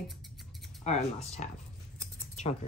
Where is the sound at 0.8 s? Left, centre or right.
Left.